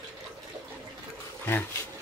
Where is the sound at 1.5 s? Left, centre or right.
Left.